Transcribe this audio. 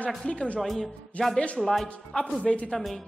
Já clica no joinha, já deixa o like, aproveita e também.